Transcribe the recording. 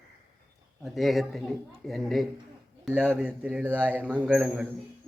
അദ്ദേഹത്തിന് എന്റെ എല്ലാവിധത്തിലുള്ളതായ മംഗളങ്ങളും.